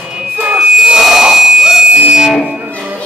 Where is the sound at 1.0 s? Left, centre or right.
Centre.